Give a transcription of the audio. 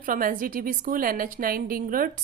From SDTV School NH9 Ring Road.